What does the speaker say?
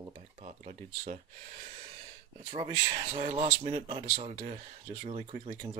The back part that I did, so that's rubbish. So last minute I decided to just really quickly convert.